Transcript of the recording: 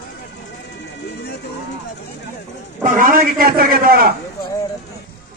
बघाना के कैचर के द्वारा।